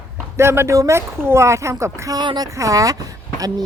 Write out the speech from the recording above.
เดินมาดูแม่ครัวทำกับข้าวนะคะ อันนี้